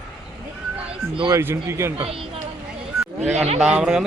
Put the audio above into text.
എന്തോ കഴിച്ചോണ്ടിരിക്കുകയാണ് കേട്ടോ. കണ്ടാമൃഗം.